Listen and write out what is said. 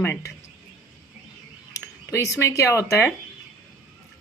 तो इसमें क्या होता है?